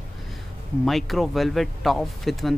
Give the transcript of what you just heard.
Micro velvet top with one.